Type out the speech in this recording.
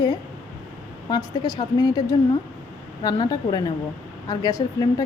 5 থেকে 7 মিনিটের জন্য রান্নাটা করে নেব। আর গ্যাসের ফ্লেমটা।